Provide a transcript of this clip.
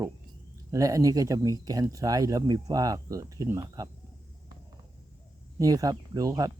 และอันนี้ก็จะมีแกนซ้ายแล้วมีฝ้าเกิดขึ้นมาครับ นี่ครับดูครับ